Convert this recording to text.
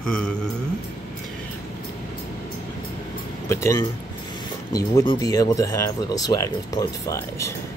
But then you wouldn't be able to have little Swagger 0.5.